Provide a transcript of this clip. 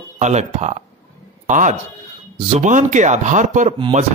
अलग था। आज जुबान के आधार पर मजहब।